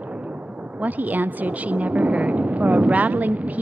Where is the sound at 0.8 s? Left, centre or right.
Right.